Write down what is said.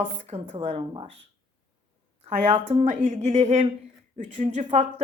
Sıkıntılarım var. Hayatımla ilgili hem üçüncü faktör.